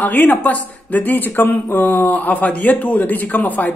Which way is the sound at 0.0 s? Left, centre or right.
Left.